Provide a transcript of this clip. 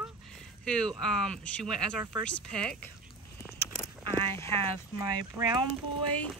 who she went as our first pick. I have my brown boy.